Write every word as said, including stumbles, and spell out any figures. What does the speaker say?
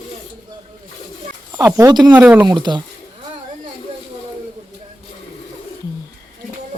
ആ പോത്തിന് നിറയെ വെള്ളം കൊടുത്താ?